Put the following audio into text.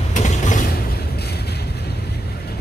(no speech)